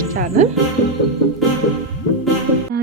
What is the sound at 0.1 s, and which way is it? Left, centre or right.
Speech, right.